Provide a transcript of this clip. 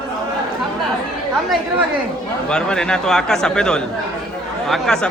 थांब ना, इकडे मागे. बरोबर आहे ना, तो आका सफेद होल आका.